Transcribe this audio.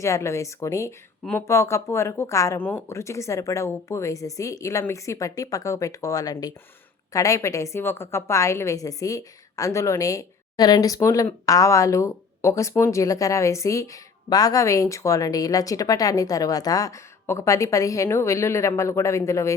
జార్లో వేసుకొని ముప్పావు కప్పు వరకు కారము, రుచికి సరిపడా ఉప్పు వేసేసి ఇలా మిక్సీ పట్టి పక్కకు పెట్టుకోవాలండి. కడాయి పెట్టేసి ఒక కప్పు ఆయిల్ వేసేసి అందులోనే 2 స్పూన్ల ఆవాలు, 1 స్పూన్ జీలకర్ర వేసి బాగా వేయించుకోవాలండి. ఇలా చిటపట అన్ని తర్వాత ఒక 10-15 వెల్లుల్లి రెమ్మలు కూడా ఇందులో వేసి.